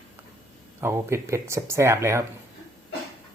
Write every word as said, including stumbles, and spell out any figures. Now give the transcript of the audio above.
เอาเผ็ดๆแซ่บๆเลยครับ